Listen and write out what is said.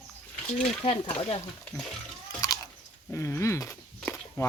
นี่แท่นขาวจ้ะ อืม